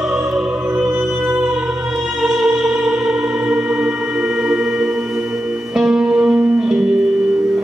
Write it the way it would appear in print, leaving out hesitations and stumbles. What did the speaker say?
(no speech)